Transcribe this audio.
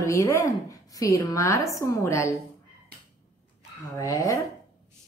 Olviden firmar su mural. A ver.